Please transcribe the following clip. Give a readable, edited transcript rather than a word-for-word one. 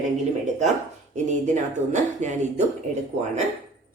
വേണമെങ്കിലും എടുക്കാം. ഇനി ഇതിനകത്തുനിന്ന് ഞാൻ ഇതും എടുക്കുവാണ്.